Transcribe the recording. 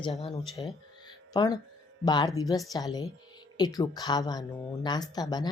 જવાનું છે, પણ 12 દિવસ ચાલે એટલું ખાવાનું, નાસ્તા બનાવી.